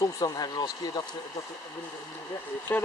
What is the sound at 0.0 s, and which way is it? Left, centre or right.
Speech, left.